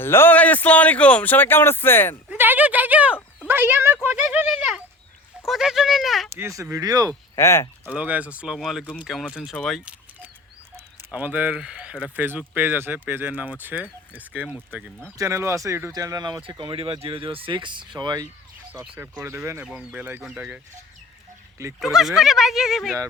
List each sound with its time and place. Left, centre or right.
0.0 s speech: left
2.4 s a sound: right
5.5 s speech: centre
6.3 s speech: right
7.3 s speech: left
7.9 s speech: centre
8.5 s speech: centre
9.6 s speech: centre
11.1 s speech: centre
15.2 s speech: right
16.4 s speech: right
19.1 s speech: right
19.6 s speech: centre
21.8 s speech: centre